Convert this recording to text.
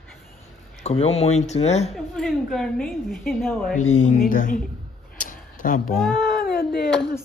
Comeu muito, né? Eu falei, não quero nem ver, né, ué? Linda. Tá bom. Ah, meu Deus do